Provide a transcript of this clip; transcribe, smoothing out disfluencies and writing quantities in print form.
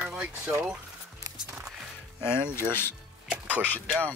Like so, and just push it down.